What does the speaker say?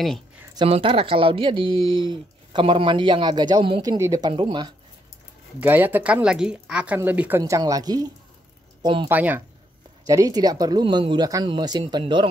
Ini. Sementara kalau dia di kamar mandi yang agak jauh, mungkin di depan rumah, gaya tekan lagi akan lebih kencang lagi pompanya. Jadi tidak perlu menggunakan mesin pendorong.